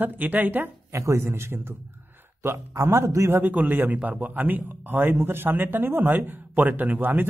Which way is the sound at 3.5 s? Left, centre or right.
Right.